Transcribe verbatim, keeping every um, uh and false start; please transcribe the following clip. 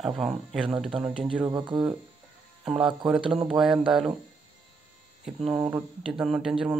അപ്പം ഇരുന്നൂറ്റി തൊണ്ണൂറ്റിയഞ്ച് രൂപക്ക് നമ്മൾ അക്വേറിയത്തിലൊന്ന് പോയാൽ എന്തായാലും ഇരുന്നൂറ്റി തൊണ്ണൂറ്റഞ്ച്.